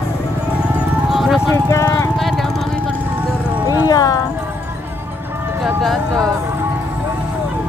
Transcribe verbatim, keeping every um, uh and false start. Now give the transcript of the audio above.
Musiknya. Kan diomongi kon mundur. Iya. Jaga.